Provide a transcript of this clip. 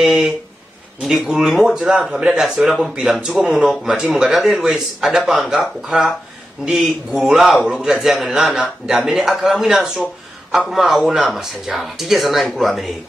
Ndi gulu limodzi la anthu amene adasewerapo mpira mdziko muno ku matimu ngati a Railways, adapanga kukhala ndi gulu lawo lokuti adziyang'anirana, ndi amene akhala mwinanso akumaona Masanjala. Ticheza naye mkulu ameneyi.